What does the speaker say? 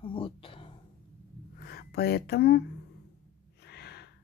Вот. Поэтому.